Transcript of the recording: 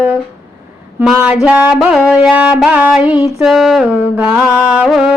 माझ्या बयाबाईचं गाव.